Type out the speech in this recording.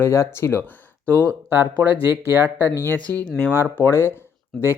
যাচ্ছিল। তো তারপরে যে কেয়ারটা নিয়েছি, নেওয়ার পরে।